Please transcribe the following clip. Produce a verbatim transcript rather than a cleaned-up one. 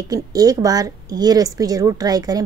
लेकिन एक बार ये रेसिपी ज़रूर ट्राई करें।